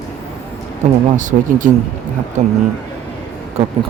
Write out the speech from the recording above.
ต้องบอกว่าสวยจริง ๆ นะครับต้นนี้ ก็เป็น